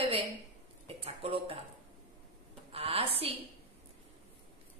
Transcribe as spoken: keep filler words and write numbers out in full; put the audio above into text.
Bebé está colocado así.